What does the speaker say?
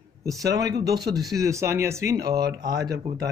अस्सलाम वालेकुम दोस्तों, this is Ehsan Yasin और आज आपको बता।